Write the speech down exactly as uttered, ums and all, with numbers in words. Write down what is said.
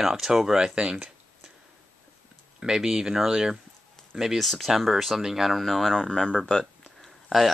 In October, I think. Maybe even earlier. Maybe it's September or something. I don't know. I don't remember, but I,